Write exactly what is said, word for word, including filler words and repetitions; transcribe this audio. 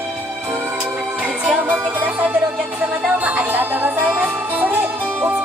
うちわを持ってくださってるお客様、どうもありがとうございます。それお